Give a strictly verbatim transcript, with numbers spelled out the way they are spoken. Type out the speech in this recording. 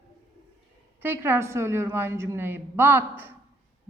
Tekrar söylüyorum aynı cümleyi. But.